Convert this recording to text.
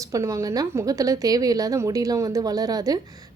பண்ணுவாங்கன்னா முகத்தில் தேவையில்லாத முடியெலாம் வந்து வளராது.